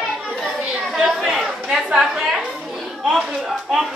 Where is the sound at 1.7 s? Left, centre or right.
Centre.